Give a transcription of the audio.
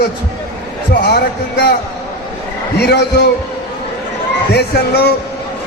So ఆ రకంగా ఈరోజు దేశంలో.